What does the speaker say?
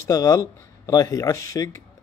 اشتغل رايح يعشق.